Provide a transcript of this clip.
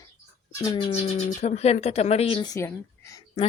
มันเพื่อนๆก็จะไม่ได้ยินเสียง นะ